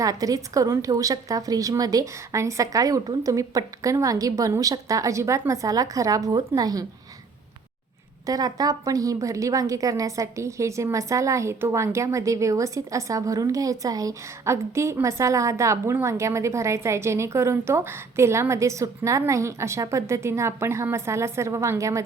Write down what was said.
रात्रीच करून ठेवू शकता फ्रीजमध्ये आणि सकाळी उठून तुम्ही पटकन वांगी बनवू शकता, अजिबात मसाला खराब होत नाही. तर आता आपण ही भरली वांगी करण्यासाठी हे जे मसाला आहे तो वांग्यामध्ये व्यवस्थित असा भरून घ्यायचा आहे. अगदी मसाला हा दाबून वांग्यामध्ये भरायचा आहे, जेणेकरून तो तेलामध्ये सुटणार नाही. अशा पद्धतीनं आपण हा मसाला सर्व वांग्यामध्ये.